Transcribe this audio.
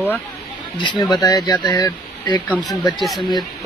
हुआ, जिसमें बताया जाता है एक कमसिन बच्चे समेत।